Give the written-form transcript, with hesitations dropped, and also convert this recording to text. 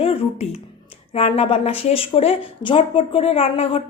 রুটি। রান্না বান্না শেষ করে ঝটপট করে রান্নাঘর।